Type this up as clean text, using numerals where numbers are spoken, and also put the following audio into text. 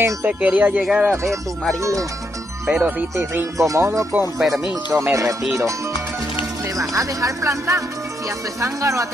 Quería llegar a ser tu marido, pero si te incomodo, con permiso me retiro. Me vas a dejar plantar si a ese zángano.